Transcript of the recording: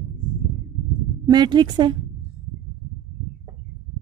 Matrix है।